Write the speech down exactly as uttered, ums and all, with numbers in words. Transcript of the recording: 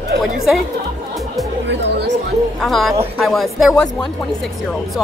What'd you say? You were the oldest one. Uh-huh, I was. There was one twenty-six-year-old, so.